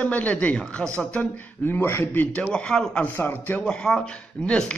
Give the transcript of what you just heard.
ما لديها، خاصة المحبين تاعها، الأنصار تاعها، الناس.